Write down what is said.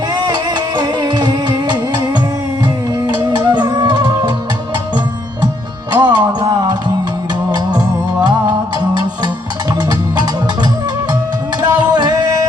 অনাদির আদ্য শক্তি দাও হে।